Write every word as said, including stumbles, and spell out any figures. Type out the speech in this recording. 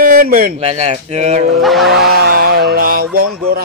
Men. Manajer. Walah, wong mbok.